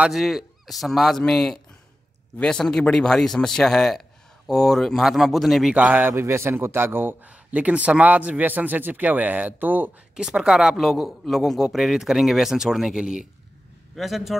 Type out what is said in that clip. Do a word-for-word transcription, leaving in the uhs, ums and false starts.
आज समाज में व्यसन की बड़ी भारी समस्या है और महात्मा बुद्ध ने भी कहा है अभी व्यसन को त्यागो, लेकिन समाज व्यसन से चिपका हुआ है, तो किस प्रकार आप लोग लोगों को प्रेरित करेंगे व्यसन छोड़ने के लिए? व्यसन छोड़।